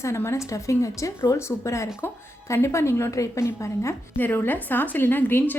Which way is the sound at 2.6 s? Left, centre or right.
Left.